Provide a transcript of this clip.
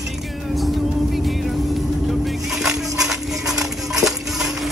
دیگه از تو می‌گیرم تا بگی.